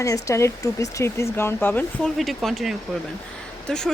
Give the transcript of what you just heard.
স্টাইলের 2 piece 3 piece gown পাবেন। Full video continue করবেন। তো।